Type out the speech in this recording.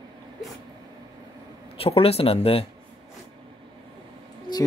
초콜릿은 안 돼.